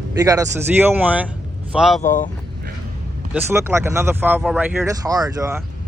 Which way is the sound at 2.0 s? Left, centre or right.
Left.